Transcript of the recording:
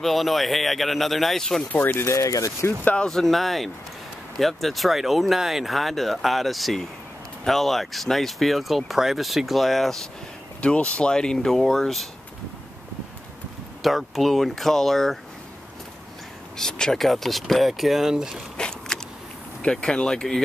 Illinois. Hey, I got another nice one for you today. I got a 2009. Yep, that's right, 09 Honda Odyssey LX. Nice vehicle, privacy glass, dual sliding doors, dark blue in color. Just check out this back end. Got kind of like, you